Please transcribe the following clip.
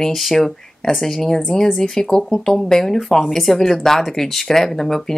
Preencheu essas linhazinhas e ficou com um tom bem uniforme. Esse aveludado que ele descreve, na minha opinião,